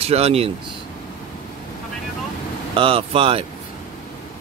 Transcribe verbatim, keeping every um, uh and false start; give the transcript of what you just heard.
Extra onions. How many of those? Uh, five.